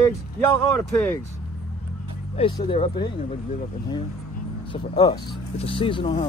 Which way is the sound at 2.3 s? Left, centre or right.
Centre.